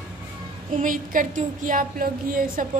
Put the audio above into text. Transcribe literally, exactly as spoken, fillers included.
उम्मीद करती हूँ कि आप लोग ये सपोर्ट।